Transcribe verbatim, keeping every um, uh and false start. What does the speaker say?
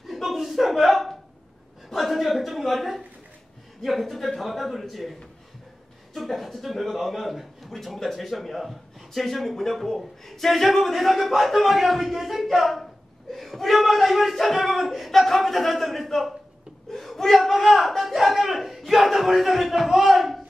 너 무슨 짓 한 거야? 반찬지가 백 점인 거 말이 돼? 네가 백 점짜리 답안 따로 돌렸지? 좀 이따 가채점 결과 나오면 우리 전부 다 재시험이야. 재시험이 뭐냐고. 재시험 보면 내 성적 반토막이라고 이 개새끼야. 우리 엄마가 나 이번에 시험 잘 보면 나 컴퓨터 산다 그랬어. 우리 아빠가 나 대학 가면 유학도 보낸다 그랬다고.